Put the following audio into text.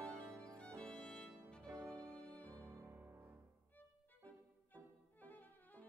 (no speech)